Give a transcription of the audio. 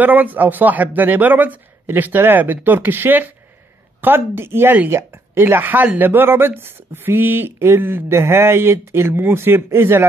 بيراميدز أو صاحب نادي بيراميدز اللي اشتراه من تركي الشيخ قد يلجأ إلى حل بيراميدز في نهاية الموسم إذا.